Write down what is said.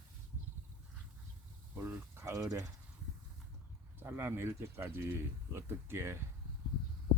올 가을에 잘라낼 때까지 어떻게.